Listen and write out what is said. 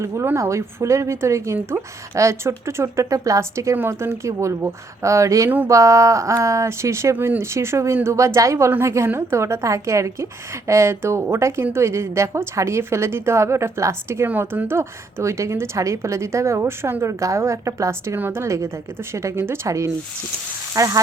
ফুলগুলো না, ওই ফুলের ভিতরে কিন্তু ছোট্ট ছোট্ট একটা প্লাস্টিকের মতন, কি বলবো, রেণু বা শীর্ষবিন্দু বা যাই বলো না কেন, তো ওটা থাকে আর কি। তো ওটা কিন্তু এই যে দেখো ছাড়িয়ে ফেলে দিতে হবে, ওটা প্লাস্টিকের মতন তো ওইটা কিন্তু ছাড়িয়ে ফেলে দিতে হবে। আর ওর সঙ্গে ওর গায়েও একটা প্লাস্টিকের মতন লেগে থাকে, তো সেটা কিন্তু ছাড়িয়ে নিচ্ছি। আর।